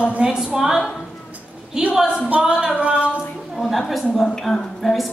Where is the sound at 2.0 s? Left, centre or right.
Centre.